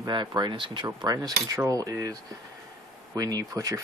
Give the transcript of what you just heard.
Back brightness control. Brightness control is when you put your